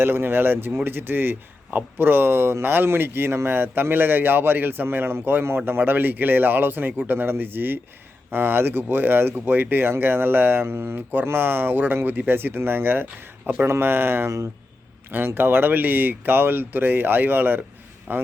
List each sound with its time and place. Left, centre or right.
0.0 s a man's voice: right
15.4 s a man's voice: right